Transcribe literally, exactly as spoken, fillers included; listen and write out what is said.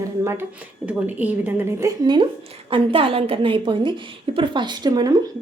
అనమాట. ఇదిగోండి, ఈ విధంగానైతే నేను అంతా అలంకరణ అయిపోయింది. ఇప్పుడు ఫస్ట్ మనము.